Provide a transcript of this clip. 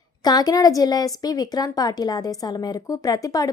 కాకినాడ జిల్లా ఎస్పీ విక్రాంత్ పాటిల్ ఆదేశాల మేరకు ప్రత్తిపాడు.